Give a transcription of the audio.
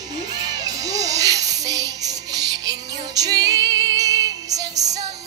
Have faith in your dreams and some.